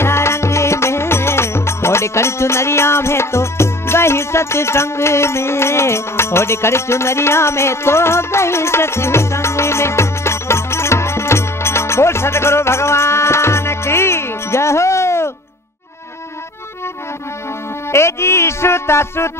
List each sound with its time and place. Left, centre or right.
0.0 s music: left
17.9 s speech: left